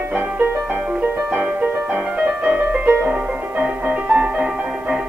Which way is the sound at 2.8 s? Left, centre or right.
Right.